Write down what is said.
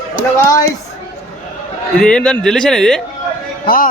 Hello guys. ఇది ఏంటంటే deletion ఇది.